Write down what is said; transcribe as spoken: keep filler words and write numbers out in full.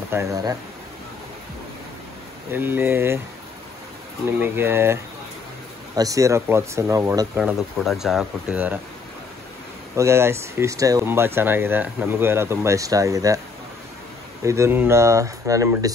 ಮಾಡ್ತಾ ಇದ್ದಾರೆ. ಇಲ್ಲಿ ನಿಮಗೆ ಹಸಿರ ಕ್ಲಾತ್ಸನ್ನು ಒಣಗ್ಕೊಳ್ಳೋದು ಕೂಡ ಜಾಗ ಕೊಟ್ಟಿದ್ದಾರೆ. ಓಕೆ ಗಾಯ್ಸ್, ಇಷ್ಟ ತುಂಬ ಚೆನ್ನಾಗಿದೆ, ನಮಗೂ ಎಲ್ಲ ತುಂಬ ಇಷ್ಟ ಆಗಿದೆ. ಇದನ್ನ ನಾನು ನಿಮಗೆ ಡಿಸ್.